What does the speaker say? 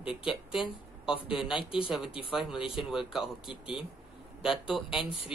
The captain of the 1975 Malaysian World Cup hockey team, Dato' N.